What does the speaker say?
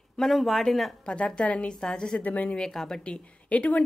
మనం వాడిన పదార్థాలన్నీ సహజ సిద్ధమైనవే కాబట్టి ఎటువంటి